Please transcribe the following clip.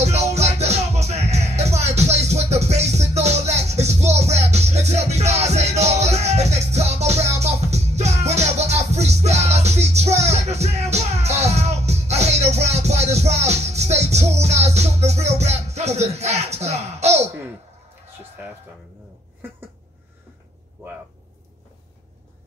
Don't like the number man. Am I in place with the bass and all that? It's floor rap. And tell me Nas ain't all that. And next time around, my whenever I freestyle, I see trial. I hate a rhyme by this rhyme. Stay tuned, I assume the real rap. Cause it's halftime. Oh! It's just halftime now. Wow.